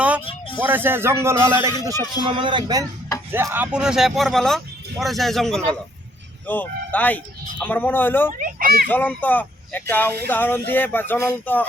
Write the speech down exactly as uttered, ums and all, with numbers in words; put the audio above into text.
পরে সে জঙ্গল ভালো, এটা কিন্তু সবসময় মনে রাখবেন যে আপন সে পর ভালো, পরে সে জঙ্গল ভালো। তো তাই আমার মনে হলো আমি জ্বলন্ত একটা উদাহরণ দিয়ে বা জ্বলন্ত।